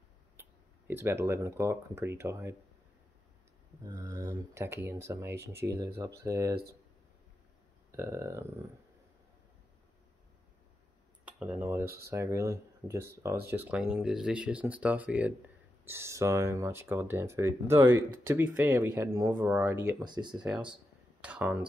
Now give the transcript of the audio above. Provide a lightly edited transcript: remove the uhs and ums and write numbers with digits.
It's about 11 o'clock. I'm pretty tired. Taki and some Asian Sheila's upstairs. I don't know what else to say really. I was just cleaning the dishes and stuff. We had so much goddamn food. Though, to be fair, we had more variety at my sister's house. Tons.